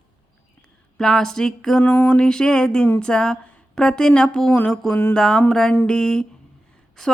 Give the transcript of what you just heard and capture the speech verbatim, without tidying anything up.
ప్లాస్టిక్ను నిషేధించ ప్రతిన పూనుకుందాం రండి.